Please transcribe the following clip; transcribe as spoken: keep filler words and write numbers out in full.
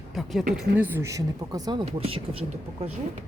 Так, я тут внизу ще не показала, горщики вже допокажу.